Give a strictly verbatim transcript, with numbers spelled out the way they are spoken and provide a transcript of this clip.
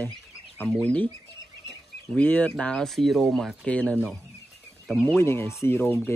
អាមួយនេះវាដើរស៊ីរោមអាគេនៅនោះតែមួយនឹងឯងស៊ីរោមគេ។